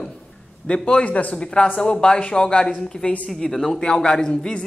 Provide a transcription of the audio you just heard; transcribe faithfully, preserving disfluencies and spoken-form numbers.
Depois da subtração, eu baixo o algarismo que vem em seguida. Não tem algarismo visível.